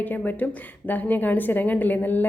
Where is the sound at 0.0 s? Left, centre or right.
Left.